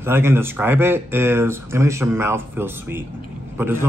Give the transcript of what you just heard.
That I can describe it is it makes your mouth feel sweet, but there's no